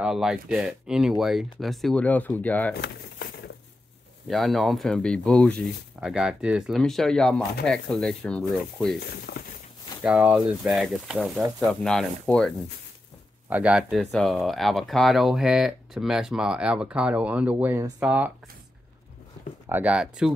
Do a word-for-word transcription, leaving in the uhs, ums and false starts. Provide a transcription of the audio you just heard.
I like that. Anyway, let's see what else we got. Y'all know I'm finna be bougie. I got this. Let me show y'all my hat collection real quick. Got all this bag of stuff. That stuff not important. I got this uh, avocado hat to match my avocado underwear and socks. I got two.